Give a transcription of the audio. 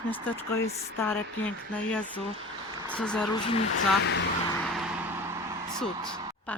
Miasteczko jest stare, piękne. Jezu, co za różnica. Cud.